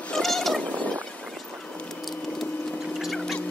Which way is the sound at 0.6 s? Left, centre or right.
Left.